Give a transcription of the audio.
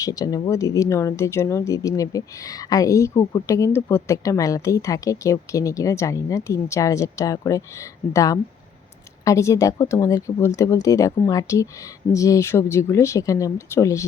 সেটা নেবো, দিদির ননদের জন্য দিদি নেবে। আর এই কুকুরটা কিন্তু প্রত্যেকটা মেলাতেই থাকে, কেউ কেনে কিনা জানি না, 3-4 হাজার টাকা করে দাম। আর এই যে দেখো, তোমাদেরকে বলতে বলতেই দেখো মাটির যে সবজিগুলো সেখানে আমরা চলে এসেছি।